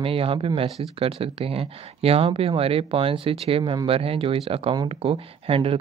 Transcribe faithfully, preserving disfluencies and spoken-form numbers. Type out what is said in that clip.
यहाँ पे मैसेज कर सकते हैं। यहाँ पे हमारे पाँच से छः मेंबर हैं जो इस अकाउंट को हैंडल।